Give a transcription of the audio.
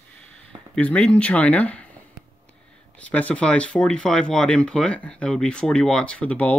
It was made in China. Specifies 45 watt input. That would be 40 watts for the bulb.